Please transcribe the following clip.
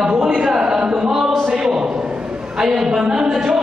Holy God, ang tumawag sa iyo ay ang banal na Diyos.